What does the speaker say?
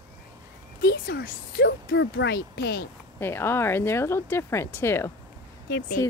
These are super bright pink. They are, and they're a little different too. They're big. See,